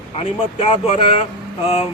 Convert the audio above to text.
आणि मग त्याद्वारा.